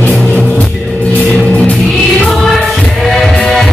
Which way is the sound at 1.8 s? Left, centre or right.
Centre.